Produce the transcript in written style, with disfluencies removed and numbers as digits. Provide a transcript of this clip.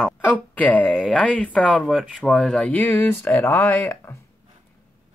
Okay, I found which ones I used, and I...